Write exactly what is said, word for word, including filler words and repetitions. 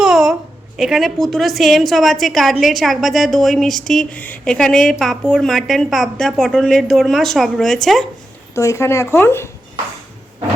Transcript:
তো এখানে পুতুরও সেম সব আছে, কাটলেট, শাকভাজা, দই, মিষ্টি, এখানে পাঁপড়, মাটন, পাবদা, পটলের দোরমা সব রয়েছে। তো এখানে এখন।